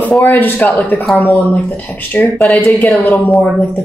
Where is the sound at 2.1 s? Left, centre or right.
Left.